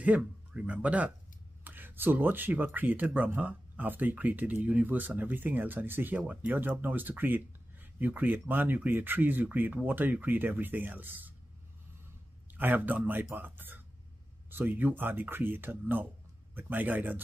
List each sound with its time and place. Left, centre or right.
0.0 s speech: centre
12.5 s speech: right